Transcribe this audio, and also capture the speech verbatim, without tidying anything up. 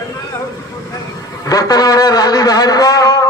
ବର୍ତ୍ତମାନ ରାଲି ବାହାରିବ।